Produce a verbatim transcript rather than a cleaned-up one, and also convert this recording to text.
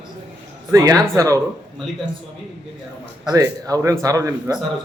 ಅದೇ ಯಾರು ಸರ್ ಅವರು? ಮಲ್ಲಿಕಾರ್ಜುನ ಸ್ವಾಮಿ ಹಿಂಗೆ ಯಾರೋ ಮಾಡ್ತಾರೆ. ಅದೇ ಅವ್ರೇನು ಸಾರ್ವಜನಿಕರ? ಸಾರ್ವಜನಿಕ.